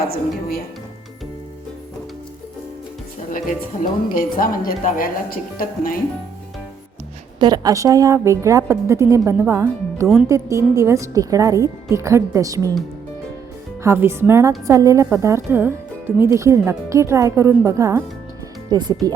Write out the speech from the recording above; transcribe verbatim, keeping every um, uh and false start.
भाजून घेऊया. लगेच हलवून घ्यायचा, म्हणजे तव्याला चिकटत नाही. तर अशा ह्या वेगळ्या पद्धतीने बनवा दोन ते तीन दिवस टिकणारी तिखट दशमी. हा विस्मरणात चाललेला पदार्थ तुम्ही देखील नक्की ट्राय करून बघा. रेसिपी.